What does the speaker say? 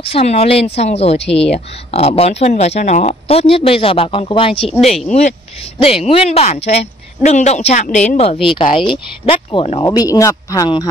Xăm nó lên xong rồi thì bón phân vào cho nó. Tốt nhất bây giờ bà con cô bác anh chị để nguyên bản cho em, đừng động chạm đến, bởi vì cái đất của nó bị ngập hàng.